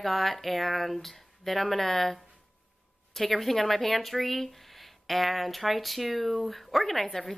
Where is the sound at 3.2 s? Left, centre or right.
Centre.